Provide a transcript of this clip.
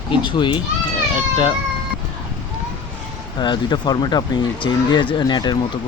কিছুই একটা দুইটা ফরম্যাটে আপনি চেইন দিয়ে নেটের মতো।